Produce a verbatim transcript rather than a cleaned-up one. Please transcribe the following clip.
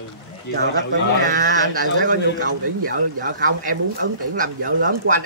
Chào các Tuấn nha, anh tài xế có nhu cầu tuyển vợ vợ không? Em muốn ứng tuyển làm vợ lớn của anh.